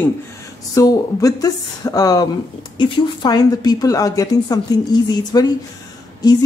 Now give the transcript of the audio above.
So with this, if you find that people are getting something easy, it's very easy.